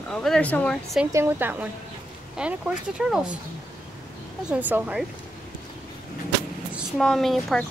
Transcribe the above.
Over there somewhere. Same thing with that one. And of course the turtles. Wasn't so hard. Small mini park.